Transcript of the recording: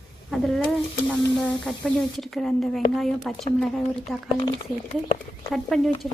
அதில் நம்ம கட் பண்ணி வச்சுருக்கிற அந்த வெங்காயம், பச்சை மிளகாய், ஒரு தக்காளியும் சேர்த்து கட் பண்ணி வச்சுருக்க.